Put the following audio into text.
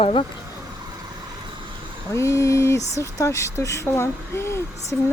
Var bak. Ay, sırf taş duş falan. Simli.